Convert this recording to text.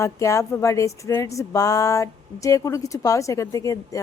Cab বা restaurants বা যে কোনো কিছু পাও সেখান থেকে।